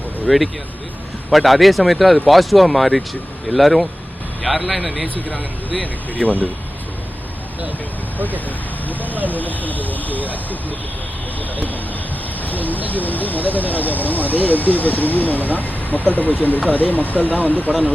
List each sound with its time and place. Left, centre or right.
0.3 s speech: centre
6.2 s speech: left
9.1 s speech: right
9.4 s speech: left
12.5 s a sound: left
12.9 s speech: left